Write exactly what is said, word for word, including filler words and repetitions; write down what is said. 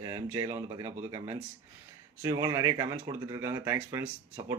எம்ஜேலாம் வந்து பார்த்தீங்கன்னா புது கமெண்ட்ஸ். ஸோ இவங்களும் நிறைய கமெண்ட்ஸ் கொடுத்துட்டு இருக்காங்க. Thanks friends, support.